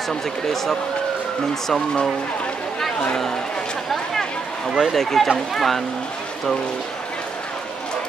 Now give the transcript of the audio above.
សូមសេចក្តីសុខនិងសូមនៅអ្វីដែលគេចង់បានទៅ។